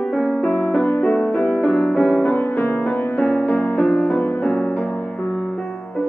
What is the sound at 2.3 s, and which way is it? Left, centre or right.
Music, left.